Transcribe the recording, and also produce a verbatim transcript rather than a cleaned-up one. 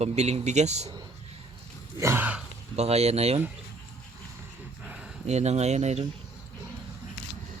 Pambiling bigas. Baka yan na yun. Yan na nga yun, idol.